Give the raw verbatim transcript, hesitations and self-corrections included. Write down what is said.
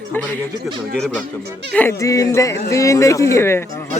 Kamera gelecek ya sana, geri bırakacağım böyle. Düğünde, düğündeki gibi.